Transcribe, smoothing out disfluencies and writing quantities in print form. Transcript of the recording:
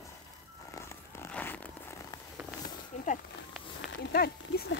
Янтарь. Янтарь, иди сюда.